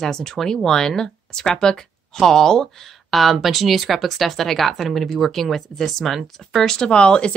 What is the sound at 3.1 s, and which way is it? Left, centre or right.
Speech, centre.